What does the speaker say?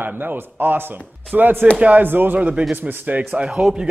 That was awesome. So that's it, guys. Those are the biggest mistakes. I hope you